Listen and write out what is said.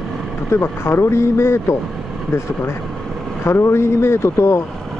例えばカロリーメイトですとかね、カロリーメイトと